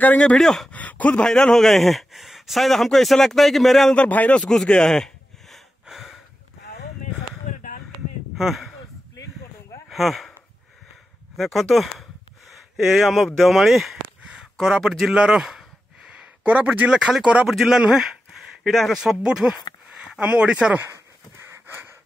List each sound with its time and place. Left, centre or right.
0.0 s speech: centre
0.4 s speech: centre
0.7 s speech: centre
3.9 s a sound: centre
8.4 s speech: centre
9.8 s a sound: centre
11.3 s speech: centre
21.6 s pant: right